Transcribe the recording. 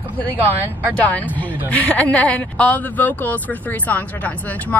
Completely gone, are done. Completely done. And then all the vocals for 3 songs are done. So then tomorrow